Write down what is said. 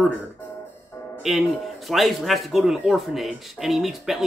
Murdered. And Sly has to go to an orphanage, and he meets Bentley.